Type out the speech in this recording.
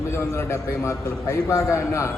970 మార్కులు పైబాగాన.